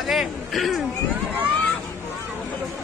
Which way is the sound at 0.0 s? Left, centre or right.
Centre.